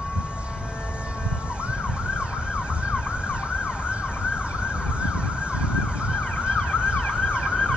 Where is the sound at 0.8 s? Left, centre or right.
Right.